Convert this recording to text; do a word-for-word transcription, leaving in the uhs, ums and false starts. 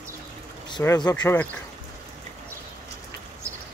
Sve za čoveka.